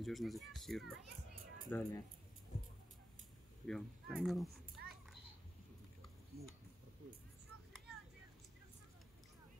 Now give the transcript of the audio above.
Надежно зафиксировать. Далее берем камеру.